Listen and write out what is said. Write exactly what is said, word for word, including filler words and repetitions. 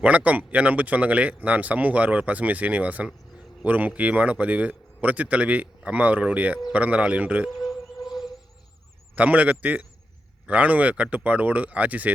வணக்கம் என் அன்பு சொந்தங்களே, நான் சமூக ஆர்வலர் பசுமை சீனிவாசன். ஒரு முக்கியமான பதிவு. புரட்சித் தலைவி அம்மா அவர்களுடைய பிறந்த நாள் இன்று. தமிழகத்தில் இராணுவ கட்டுப்பாடோடு ஆட்சி செய்த.